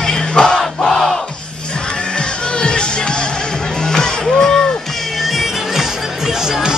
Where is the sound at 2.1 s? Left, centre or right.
Centre.